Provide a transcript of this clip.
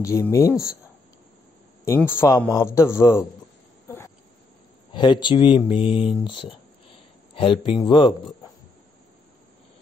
Means ing form of the verb. HV means helping verb.